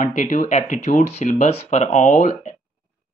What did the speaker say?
Quantitative aptitude syllabus for all.